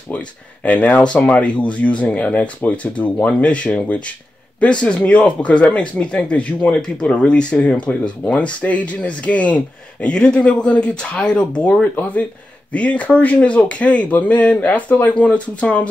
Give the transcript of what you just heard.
Exploits. And now somebody who's using an exploit to do one mission, which pisses me off because that makes me think that you wanted people to really sit here and play this one stage in this game, and you didn't think they were going to get tired or bored of it. The incursion is okay, but man, after like one or two times